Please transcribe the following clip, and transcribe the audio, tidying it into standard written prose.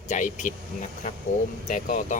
ใจผิดนะครับผมแต่ก็ต้อง